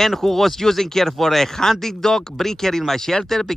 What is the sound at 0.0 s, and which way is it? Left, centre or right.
Speech, centre.